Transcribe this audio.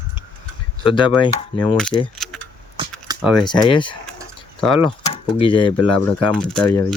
સુધાભાઈ ને હું છે. હવે જઈએ તો હાલો પૂગી જાય, પેલા આપણે કામ બતાવી આવીએ.